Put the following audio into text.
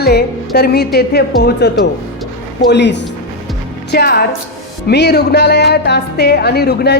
आले तर मी तेथे पोहोचतो. पोलीस. 4. मी रुग्णालयात असते आणि रुग्णांची.